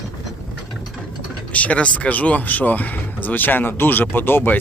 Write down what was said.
Ще раз скажу, що, звичайно, дуже подобається.